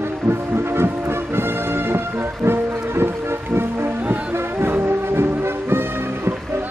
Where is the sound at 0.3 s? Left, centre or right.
Right.